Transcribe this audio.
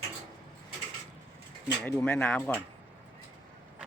นี่ให้ดูแม่น้ำก่อน